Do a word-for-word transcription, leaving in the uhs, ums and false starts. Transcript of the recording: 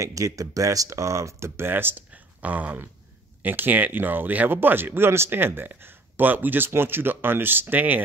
Get the best of the best, um, and can't, you know, they have a budget. We understand that. But we just want you to understand.